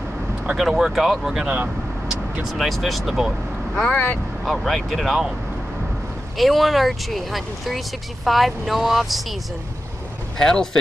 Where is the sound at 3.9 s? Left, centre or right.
Left.